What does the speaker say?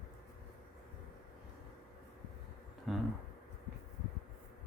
다.